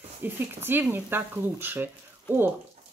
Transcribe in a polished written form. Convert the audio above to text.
Эффективнее, так лучше. О!